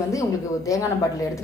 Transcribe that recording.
வந்து உங்களுக்கு தேங்காய் எண்ணெய் பாட்டில் எடுத்து.